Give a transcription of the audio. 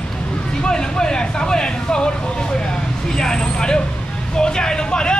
一尾、两尾来，三尾来200块，你无得买啊？四只200了，五只200了。